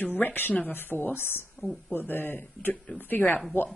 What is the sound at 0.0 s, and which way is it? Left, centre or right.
Speech, left.